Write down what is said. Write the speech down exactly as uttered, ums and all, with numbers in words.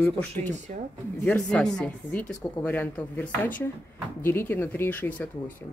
Пошлите. Версаче. Видите, сколько вариантов Версаче? Делите на три шестьдесят восемь.